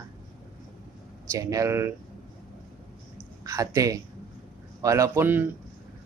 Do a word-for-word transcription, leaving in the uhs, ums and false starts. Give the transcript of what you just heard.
channel H T. Walaupun